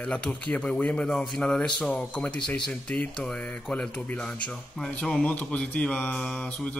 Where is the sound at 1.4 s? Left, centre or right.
Centre.